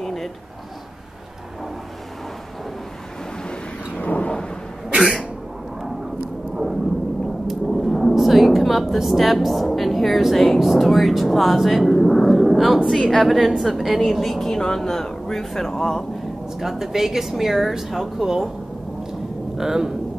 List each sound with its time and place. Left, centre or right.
0.0 s a sound: centre
4.0 s thunder: left
4.8 s cough: centre
6.5 s a sound: centre
7.4 s a woman's voice: centre
16.5 s speech: centre
19.5 s speech: centre